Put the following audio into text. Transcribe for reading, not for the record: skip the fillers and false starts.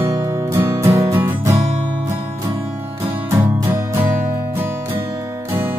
(no speech)